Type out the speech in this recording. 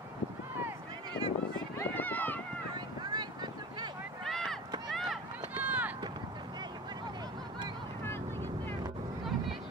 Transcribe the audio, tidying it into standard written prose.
All right, that's okay. That's okay, you want to take.